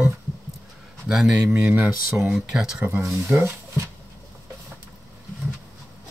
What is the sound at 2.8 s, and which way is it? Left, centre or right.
Speech, right.